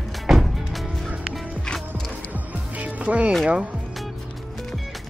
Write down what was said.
She clean, yo.